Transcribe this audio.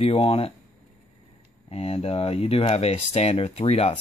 View on it. And you do have a standard 3.6